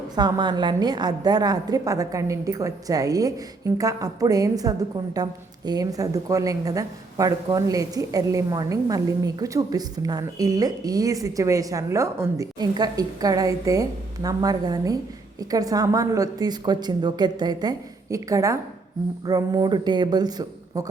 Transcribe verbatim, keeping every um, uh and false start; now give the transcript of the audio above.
సామాన్లన్నీ అర్ధరాత్రి పదకొండింటికి వచ్చాయి. ఇంకా అప్పుడు ఏం సర్దుకుంటాం, ఏం సర్దుకోలేం కదా. పడుకొని లేచి ఎర్లీ మార్నింగ్ మళ్ళీ మీకు చూపిస్తున్నాను. ఇల్లు ఈ సిచ్యువేషన్లో ఉంది. ఇంకా ఇక్కడైతే నమ్మరు కానీ ఇక్కడ సామాన్లు తీసుకొచ్చింది ఒక ఎత్తు అయితే, ఇక్కడ మూడు టేబుల్స్, ఒక.